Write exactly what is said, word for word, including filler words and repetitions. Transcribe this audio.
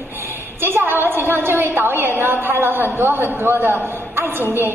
接下来我要请上这位导演呢，拍了很多很多的爱情电影。